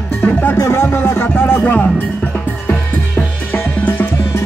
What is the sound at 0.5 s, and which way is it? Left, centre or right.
Music, left.